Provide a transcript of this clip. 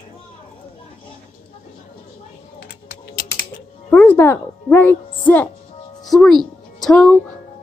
First battle, ready, set, 3, 2,